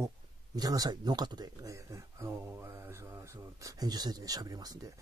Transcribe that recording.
見てください。ノーカットで、編集せずに喋れますんで。